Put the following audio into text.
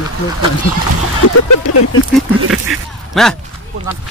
มา